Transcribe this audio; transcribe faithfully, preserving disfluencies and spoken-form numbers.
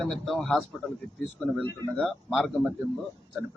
నిమిత్తం హాస్పిటల్కి తీసుకుని వెళ్తుండగా మార్గ మధ్యంలో చనిపోయారు.